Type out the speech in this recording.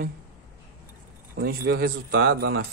Quando a gente vê o resultado lá na